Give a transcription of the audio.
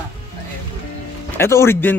Ito orig din.